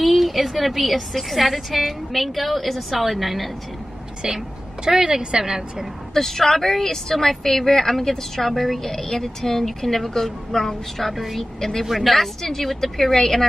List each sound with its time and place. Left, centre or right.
0.0 s a woman's voice: centre
4.8 s a woman's voice: right
6.1 s speech: centre
11.0 s a woman's voice: centre